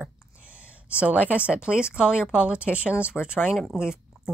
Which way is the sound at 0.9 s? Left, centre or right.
Right.